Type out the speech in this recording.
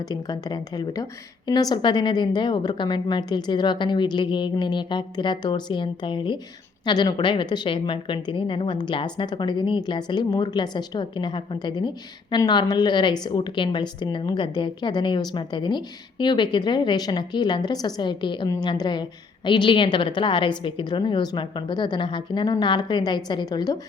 ತಿನ್ಕೊತಾರೆ ಅಂತ ಹೇಳ್ಬಿಟ್ಟು. ಇನ್ನು ಸ್ವಲ್ಪ ದಿನದ ಹಿಂದೆ ಒಬ್ಬರು ಕಮೆಂಟ್ ಮಾಡಿ ತಿಳಿಸಿದ್ರು, ಅಕ್ಕ ನೀವು ಇಡ್ಲಿಗೆ ಹೇಗೆ ನೆನೆಯೋಕೆ ಹಾಕ್ತೀರಾ ತೋರಿಸಿ ಅಂತ ಹೇಳಿ. ಅದನ್ನು ಕೂಡ ಇವತ್ತು ಶೇರ್ ಮಾಡ್ಕೊತೀನಿ. ನಾನು ಒಂದು ಗ್ಲಾಸ್ನ ತೊಗೊಂಡಿದ್ದೀನಿ. ಈ ಗ್ಲಾಸಲ್ಲಿ 3 ಗ್ಲಾಸಷ್ಟು ಅಕ್ಕಿನ ಹಾಕ್ಕೊತಾ ಇದ್ದೀನಿ. ನಾನು ನಾರ್ಮಲ್ ರೈಸ್ ಊಟಕ್ಕೆ ಏನು ಬಳಸ್ತೀನಿ, ನಾನು ಗದ್ದೆ ಅಕ್ಕಿ ಅದನ್ನೇ ಯೂಸ್ ಮಾಡ್ತಾಯಿದ್ದೀನಿ. ನೀವು ಬೇಕಿದ್ದರೆ ರೇಷನ್ ಅಕ್ಕಿ, ಇಲ್ಲಾಂದರೆ ಸೊಸೈಟಿ ಅಂದರೆ ಇಡ್ಲಿಗೆ ಅಂತ ಬರುತ್ತಲ್ಲ ಆ ರೈಸ್ ಬೇಕಿದ್ರೂ ಯೂಸ್ ಮಾಡ್ಕೊಳ್ಬೋದು. ಅದನ್ನು ಹಾಕಿ ನಾನು 4ರಿಂದ 5 ಸರಿ ತೊಳೆದು.